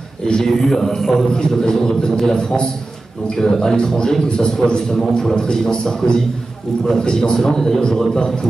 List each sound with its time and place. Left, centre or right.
0.2 s a man's voice: centre
3.3 s a man's voice: centre